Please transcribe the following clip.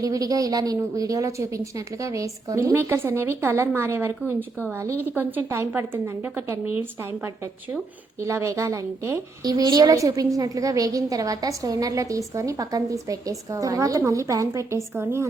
విడివిడిగా ఇలా నేను వీడియోలో చూపించినట్లుగా వేసుకొని మిల్ మేకర్స్ అనేవి కలర్ మారే వరకు ఉంచుకోవాలి. ఇది కొంచెం టైం పడుతుందండి, ఒక 10 మినిట్స్ టైం పట్టచ్చు ఇలా వేగాలంటే. ఈ వీడియోలో చూపించినట్లుగా వేగిన తర్వాత స్ట్రైనర్లో తీసుకొని పక్కన తీసి పెట్టేసుకోవాలి. తర్వాత మళ్ళీ ప్యాన్ పెట్టేసుకొని.